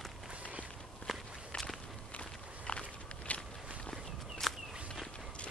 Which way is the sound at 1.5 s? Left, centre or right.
Left.